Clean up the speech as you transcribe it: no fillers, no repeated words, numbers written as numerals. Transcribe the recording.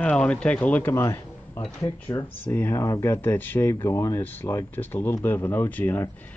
Now let me take a look at my picture. See how I've got that shape going. It's like just a little bit of an ogee, and